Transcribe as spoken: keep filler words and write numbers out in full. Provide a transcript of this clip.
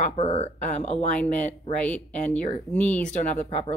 Proper um, alignment, right? And your knees don't have the proper